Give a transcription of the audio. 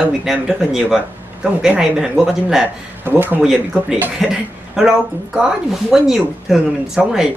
Ở Việt Nam rất là nhiều. Và có một cái hay bên Hàn Quốc đó chính là Hàn Quốc không bao giờ bị cúp điện hết. Lâu lâu cũng có nhưng mà không có nhiều. Thường là mình sống này.